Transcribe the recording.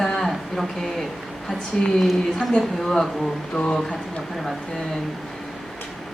이렇게 같이 상대 배우하고 또 같은 역할을 맡은.